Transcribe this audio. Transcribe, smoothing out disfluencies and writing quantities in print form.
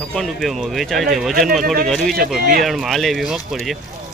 56 રૂપિયામાં વેચાય છે. વજનમાં થોડીક હળવી છે, પણ બિયારણમાં હાલે એવી મગફળી છે.